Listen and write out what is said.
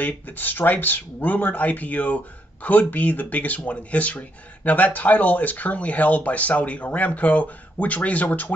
That Stripe's rumored IPO could be the biggest one in history. Now, that title is currently held by Saudi Aramco, which raised over